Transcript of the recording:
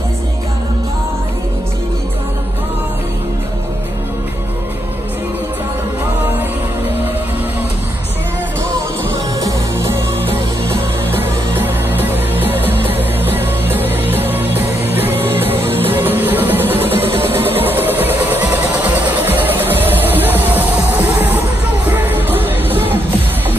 She got a body, she be tryna party. She be tryna party. She just moved to LA.